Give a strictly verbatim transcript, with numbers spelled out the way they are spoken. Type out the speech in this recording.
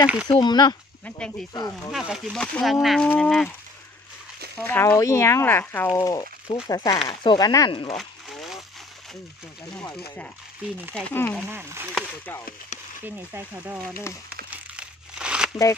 จังสิซุ่มเนาะ มันจังสีสูงเฮาก็สิบ่เปลืองน้ำนั่นนะ เขาอีหยังล่ะ เขาทุกสะสาโศกอันนั้นบ่ เออโศกอันนั้นสุกจ้ะปีนี้ใส่โศกอันนั้น ปีนี้ใส่ข้าวดอเลย ได้